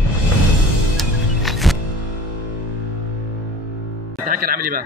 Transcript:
الامتحان كان عامل إيه بقى؟